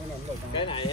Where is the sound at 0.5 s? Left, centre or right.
Centre.